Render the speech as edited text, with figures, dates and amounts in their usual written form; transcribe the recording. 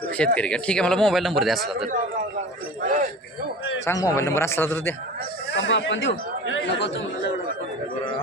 शेतकरी का? ठीक आहे, मला मोबाईल नंबर द्या असला तर. सांग, मोबाईल नंबर असला तर द्या. आपण देऊ नको तुम्हाला.